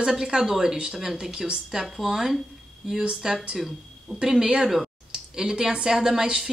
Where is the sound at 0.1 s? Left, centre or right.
Centre.